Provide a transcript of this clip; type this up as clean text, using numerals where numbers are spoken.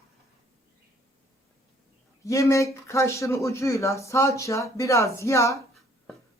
Yemek kaşığının ucuyla salça, biraz yağ.